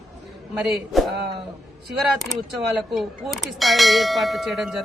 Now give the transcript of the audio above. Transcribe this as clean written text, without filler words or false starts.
మరి శివరాత్రి ఉత్సవాలకు పూర్తి స్థాయిలో ఏర్పాట్లు చేయడం జరుగుతుంది.